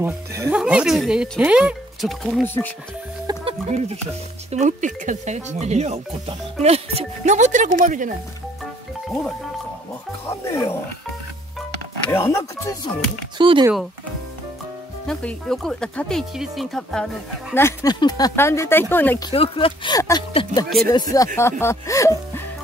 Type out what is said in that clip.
待って。マジ？ちょっと興奮してきちゃった。いけれてきちゃった。ちょっと持ってっから探して。もういいや、怒ったの。登ったら困るじゃない。そうだけどさ、わかんねえよ。え、あんなくっついてたの？そうだよ。なんか横、縦一列に並んでたような記憶があったんだけどさ。